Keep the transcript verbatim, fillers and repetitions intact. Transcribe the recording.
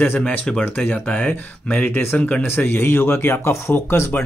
जैसे मैच पे बढ़ते जाता है। मेडिटेशन करने से यही होगा कि आपका फोकस बढ़।